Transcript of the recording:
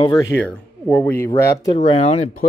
Over here, where we wrapped it around and put